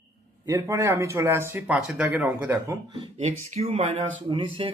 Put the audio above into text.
এরপরে আমি চলে আসছি পাঁচের দাগের অঙ্ক। দেখো, x cube minus 19।